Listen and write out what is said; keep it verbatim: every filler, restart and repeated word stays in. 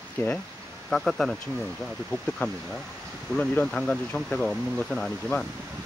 깎았다는 측면이죠. 아주 독특합니다. 물론 이런 당간지주 형태가 없는 것은 아니지만.